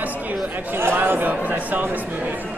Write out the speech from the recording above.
Ask you actually a while ago because I saw this movie.